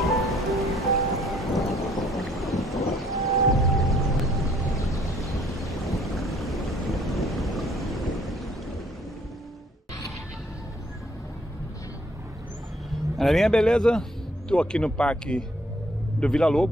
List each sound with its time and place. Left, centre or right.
0.0 s music: centre
5.2 s a sound: centre
13.2 s speech: centre